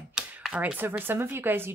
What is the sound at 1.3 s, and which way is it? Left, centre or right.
Speech, right.